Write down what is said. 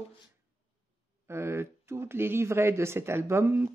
Tous les livrets de cet album.